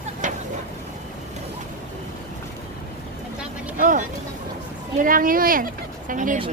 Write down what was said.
Oh, bilangin mo yan. 1,000.